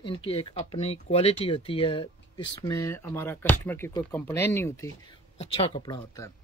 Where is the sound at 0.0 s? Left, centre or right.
Centre.